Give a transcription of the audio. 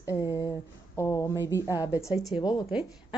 or maybe a bedside table, okay?